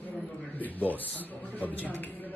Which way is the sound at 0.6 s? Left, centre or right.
Left.